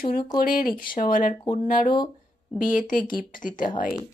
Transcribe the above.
শুরু করে রিকশাওয়ালার কন্যারও বিয়েতে গিফট দিতে হয়।